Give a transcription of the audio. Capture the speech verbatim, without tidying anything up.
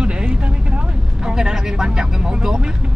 Để ý tới mấy cái đó. Không, cái đó là cái quan trọng, cái mấu chốt.